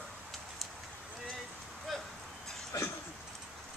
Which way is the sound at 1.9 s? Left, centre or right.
Centre.